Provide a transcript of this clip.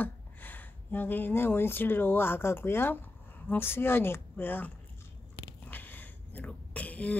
여기는 온실로 아가고요. 수연이 있고요. 이렇게.